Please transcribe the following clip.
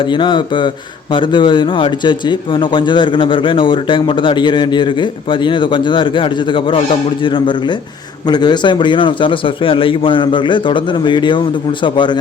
பார்த்தீங்கன்னா இப்போ மருந்து பார்த்தீங்கன்னா அடிச்சாச்சு. இப்போ இன்னும் கொஞ்சம் தான் இருக்குது நண்பர்களே. இன்னும் ஒரு டேங்க் மட்டும் தான் அடிக்க வேண்டியிருக்குது. பார்த்தீங்கன்னா இது கொஞ்சம் தான் இருக்குது. அடிச்சதுக்கப்புறம் அவ்வளோ தான் முடிஞ்சது நண்பர்களே. உங்களுக்கு விவசாயம் பிடிக்கணும் நம்ம சேனலை சப்ஸ்கிரைப் லைக் பண்ண நண்பர்களே. தொடர்ந்து நம்ம வீடியோவும் வந்து முழுசாக பாருங்கள்.